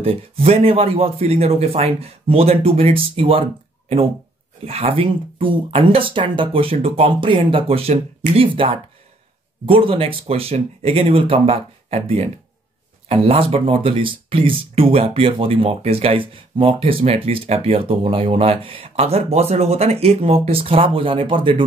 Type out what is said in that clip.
Whenever you are feeling that, okay, fine, more than 2 minutes you are, having to understand the question, to comprehend the question, leave that, go to the next question. Again, you will come back at the end. And last but not the least, please do appear for the mock test, guys. Mock test में at least appear तो होना ही होना है। अगर बहुत सारे लोग होता है ना, एक मॉक टेस्ट खराब हो जाने पर they do